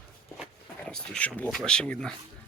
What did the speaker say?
Ось тут, щоб було краще видно.